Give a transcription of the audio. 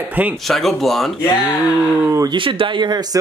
it pink. Should I go blonde? Yeah. Ooh, you should dye your hair silver.